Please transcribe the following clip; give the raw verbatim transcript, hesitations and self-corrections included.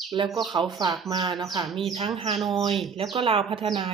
แล้วก็เขาฝากมาเนาะค่ะ มีทั้งฮานอย แล้วก็ลาวพัฒนา